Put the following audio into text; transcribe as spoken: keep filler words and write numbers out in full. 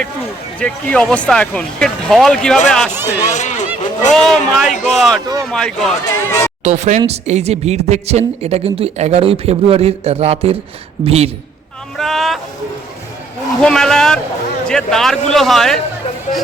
একটু যে কি অবস্থা এখন, ঢল কিভাবে আসছে। Oh my God, oh my God. তো ফ্রেন্ডস, এই যে ভিড় দেখছেন, এটা কিন্তু এগারোই ফেব্রুয়ারির রাতের ভিড়। আমরা কুম্ভ মেলার যে দ্বারগুলো হয়।